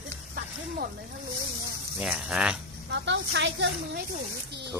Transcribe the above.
ตัดให้หมดเลยถ้ารู้อย่างเงี้ย เนี่ยฮะ เราต้องใช้เครื่องมือให้ถูกวิธี